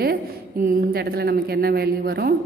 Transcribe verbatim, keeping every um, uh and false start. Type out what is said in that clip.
இந்த இடத்துல நமக்கு என்ன வேல்யூ வரும்?